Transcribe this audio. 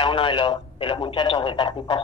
Uno de los muchachos de Taxistas.